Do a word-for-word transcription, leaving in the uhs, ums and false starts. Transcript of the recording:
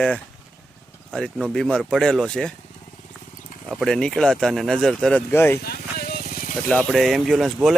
આ રીતનો બીમાર પડેલો છે. આપણે નીકળ્યા હતા અને નજર તરત ગઈ એટલે આપણે એમ્બ્યુલન્સ બોલાવી.